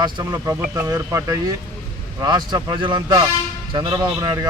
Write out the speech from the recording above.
రాష్ట్రంలో ప్రభుత్వం ఏర్పాటయ్యి రాష్ట్ర ప్రజలంతా చంద్రబాబు నాయుడు.